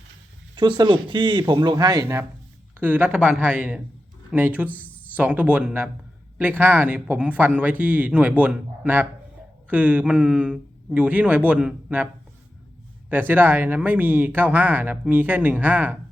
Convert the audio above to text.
ชุดสรุปที่ผมลงให้นะครับ คือรัฐบาลไทยเนี่ย ในชุด 2 ตัวบนนะครับ เลข5เนี่ยผมฟันไว้ที่หน่วยบนนะครับ คือมันอยู่ที่หน่วยบนนะครับ แต่เสียดายนะไม่มี 95 นะครับ มีแค่ 15